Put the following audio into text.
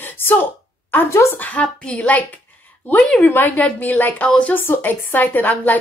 So I'm just happy. Like, when you reminded me, like, I was just so excited. I'm like,